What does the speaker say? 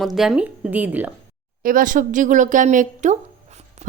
মধ্যে আমি দিয়ে দিলাম। এবার সবজিগুলোকে আমি একটু